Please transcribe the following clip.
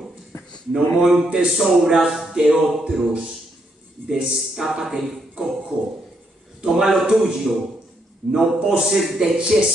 No montes obras de otros, destápate el coco, toma lo tuyo, no poses de.